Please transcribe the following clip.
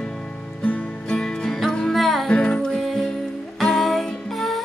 No matter where I am.